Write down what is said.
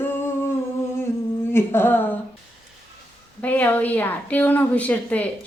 ভাইয়া ওইয়া টিউন অফিসের তে।